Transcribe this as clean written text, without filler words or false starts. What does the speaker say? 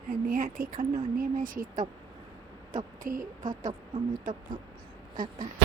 อันเนี้ยที่เขานอนเนี่ยแม่ชีตบ ตบที่พอตบเอามือตบตบตะตะ